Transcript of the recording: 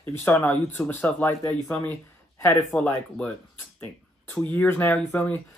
If you're starting on YouTube and stuff like that, you feel me? Had it for like, what, I think 2 years now, you feel me?